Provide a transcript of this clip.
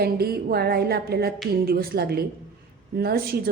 Candy वाळायला आपल्याला 3 दिवस लागले. न.